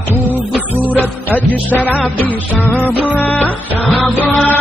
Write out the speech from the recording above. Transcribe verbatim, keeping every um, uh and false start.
खूबसूरत अॼु शराबी शाम आ। शाम।